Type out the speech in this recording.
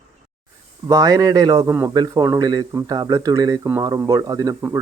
വായനയുടെ ലോകം മൊബൈൽ ഫോണുകളിലേക്കും ടാബ്ലറ്റുകളിലേക്കും മാറുമ്പോൾ അതിനൊപ്പം.